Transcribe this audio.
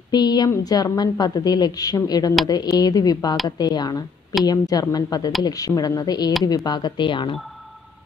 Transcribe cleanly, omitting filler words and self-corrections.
PM German പദ്ധതി ലക്ഷ്യം ഇടുന്നത് ഏത് വിഭാഗത്തെയാണ്? PM German പദ്ധതി ലക്ഷ്യമിടുന്നത് ഏത് വിഭാഗത്തെയാണ്?